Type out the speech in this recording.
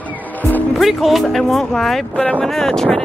I'm pretty cold, I won't lie, but I'm gonna try to